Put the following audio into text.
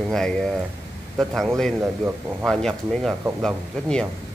Ngày Tất Thắng lên là được hòa nhập với cả cộng đồng rất nhiều.